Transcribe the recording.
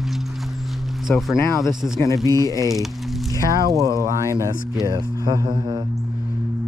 So for now, this is going to be a Carolina skiff.